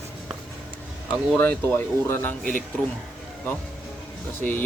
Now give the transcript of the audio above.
Ang ura nito ay ura ng electrum, no? Kasi